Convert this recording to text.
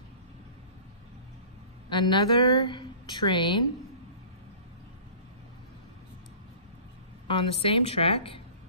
Another train on the same track.